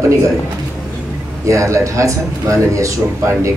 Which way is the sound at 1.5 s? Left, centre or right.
Right.